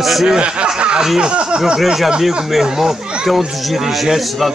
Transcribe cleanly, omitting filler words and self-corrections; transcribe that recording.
Você, Ari, meu grande amigo, meu irmão, que é um dos dirigentes lá.